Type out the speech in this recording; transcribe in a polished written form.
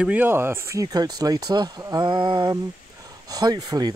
Here we are, a few coats later. Hopefully